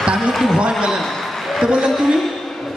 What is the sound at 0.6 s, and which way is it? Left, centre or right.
A man's voice, centre.